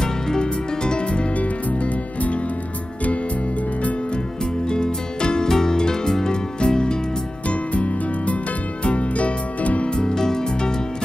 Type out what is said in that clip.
(no speech)